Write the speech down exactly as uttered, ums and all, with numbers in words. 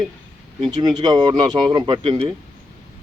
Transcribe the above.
ఇంచుమించుగా ఒకటిన్నర సంవత్సరం పట్టింది.